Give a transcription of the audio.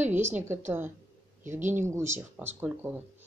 Вестник – это Евгений Гусев, поскольку